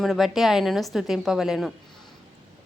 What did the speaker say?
బట్టి ఆయనను స్తుతింపవలెను.